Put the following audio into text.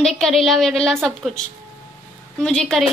देख करेला वेरेला सब कुछ। मुझे करेला।